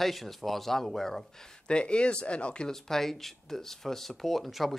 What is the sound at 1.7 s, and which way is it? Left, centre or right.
Speech, left.